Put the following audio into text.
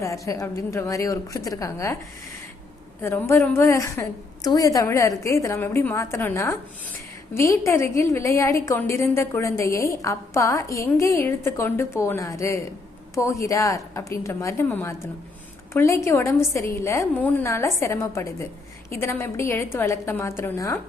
அப்படின்ற மாதிரி ஒரு கொடுத்துருக்காங்க. இது ரொம்ப ரொம்ப தூய தமிழா இருக்கு. இதை நம்ம எப்படி மாத்தணும்னா, வீட்டருகில் விளையாடி கொண்டிருந்த குழந்தையை அப்பா எங்கே இழுத்து கொண்டு போனாரு, போகிறார் அப்படின்ற மாதிரி நம்ம மாத்தணும். பிள்ளைக்கு உடம்பு சரியில்லை, 3 நாளா சிரமப்படுது. இதை நம்ம எப்படி எழுத்து வழக்கில் மாத்தணும்னா,